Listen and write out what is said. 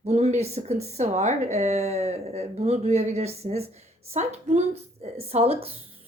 Bunun bir sıkıntısı var. Bunu duyabilirsiniz. Sanki bunun sağlık